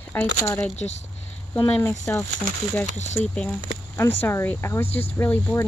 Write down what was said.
I thought I'd just go by myself since you guys were sleeping. I'm sorry, I was just really bored.